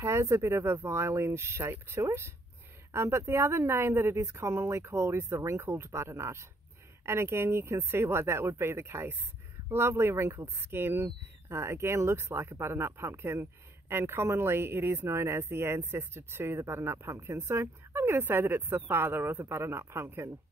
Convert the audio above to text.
Has a bit of a violin shape to it. But the other name that it is commonly called is the wrinkled butternut. And again, you can see why that would be the case. Lovely wrinkled skin, again, looks like a butternut pumpkin, and commonly it is known as the ancestor to the butternut pumpkin. So I'm going to say that it's the father of the butternut pumpkin.